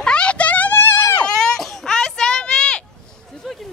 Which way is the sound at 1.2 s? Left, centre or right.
Centre.